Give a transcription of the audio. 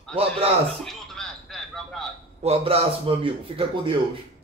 Um abraço. Tamo junto, mestre. Sempre. Um abraço. Um abraço, meu amigo. Fica com Deus.